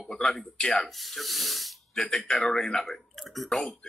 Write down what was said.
Poco tráfico, ¿qué hago? ¿Cierto? Detecta errores en la red. Router.